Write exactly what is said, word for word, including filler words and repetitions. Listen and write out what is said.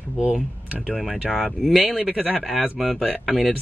Capable of doing my job, mainly because I have asthma, but I mean, it's